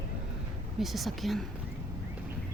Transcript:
May sasakyan.